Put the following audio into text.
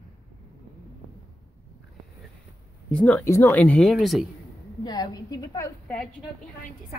He's not in here, is he? No, they were both there. Do you know behind it's